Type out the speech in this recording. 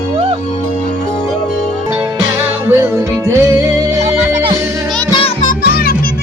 I will be there. Tita, Papa.